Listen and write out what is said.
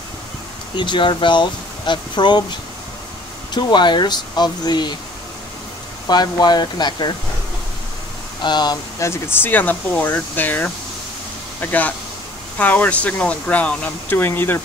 EGR valve. I've probed two wires of the 5-wire connector. As you can see on the board there, I got power, signal, and ground. I'm doing either